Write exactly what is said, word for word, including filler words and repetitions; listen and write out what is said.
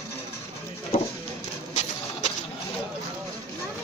(no speech)